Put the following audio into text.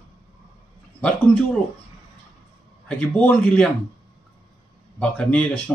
Bad kumjuh ruh ha ki bun ki liang ba kane ka shnong.